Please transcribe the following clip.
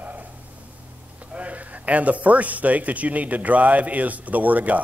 And the first stake that you need to drive is the Word of God.